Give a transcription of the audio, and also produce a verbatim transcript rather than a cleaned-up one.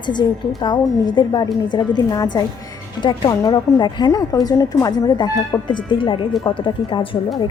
যেহেতু, তাও নিজেদের বাড়ি নিজেরা যদি না যাই সেটা একটা অন্যরকম দেখায় না, তো ওই জন্য একটু মাঝে মাঝে দেখা করতে যেতেই লাগে যে কতটা কী কাজ হলো। আর।